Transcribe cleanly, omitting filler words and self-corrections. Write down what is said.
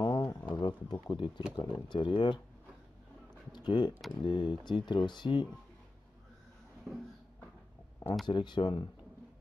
Avec beaucoup de trucs à l'intérieur. Ok, les titres aussi. On sélectionne.